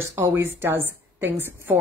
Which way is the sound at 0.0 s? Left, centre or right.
Right.